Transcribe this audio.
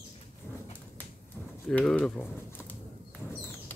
Beautiful.